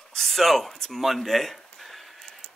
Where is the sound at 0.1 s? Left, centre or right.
Centre.